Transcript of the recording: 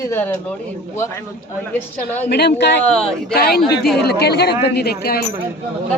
ಇದಾರೆ ನೋಡಿ, ಹೂವ ಎಷ್ಟು ಚೆನ್ನಾಗಿ ಮೇಡಮ್, ಹೂವ ಇದೆ. ಕಾಯಿನ್ ಬಿದ್ದಿಲ್ಲ, ಕೆಳಗಡೆ ಬಂದಿದೆ ಕಾಯಿನ್.